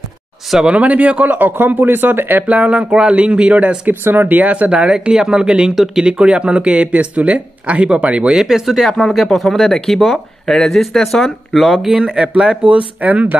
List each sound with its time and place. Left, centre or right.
0.7 s speech: right
3.8 s speech: right
8.4 s speech: centre
11.9 s speech: centre
12.6 s speech: right